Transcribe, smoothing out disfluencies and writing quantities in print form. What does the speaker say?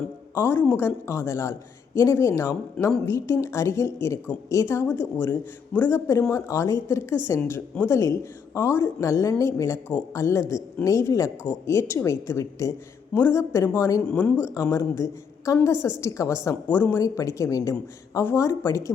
ஆறுமுகன் ஆதலால். எனவே நாம் நம் வீட்டின் அருகில் இருக்கும் ஏதாவது ஒரு முருகப்பெருமான் ஆலயத்திற்கு சென்று முதலில் 6 நல்லெண்ணெய் விளக்கோ அல்லது நெய் விளக்கோ ஏற்றி வைத்துவிட்டு முருகப்பெருமானின் முன்பு அமர்ந்து கந்த சஷ்டி கவசம் ஒரு முறை படிக்க வேண்டும். அவ்வாறு படிக்கும்.